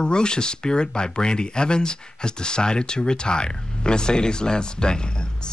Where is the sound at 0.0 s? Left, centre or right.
Left.